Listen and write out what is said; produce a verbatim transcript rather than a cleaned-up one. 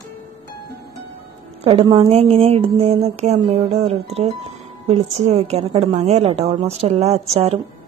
കടുമാങ്ങ എങ്ങനെയാണ് ഇടുന്നതെന്നൊക്കെ അമ്മയോട് ഓരോരുത്തർ വിളിച്ച് ചോദിക്കാറുണ്ട്. കടുമാങ്ങയല്ല കേട്ടോ, ഓൾമോസ്റ്റ് എല്ലാ അച്ചാറും.